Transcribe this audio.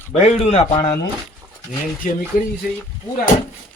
બૈડુના પાણાનું. ને એનાથી અમે કરી છે પૂરા.